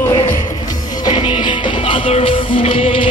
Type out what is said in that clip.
Any other way.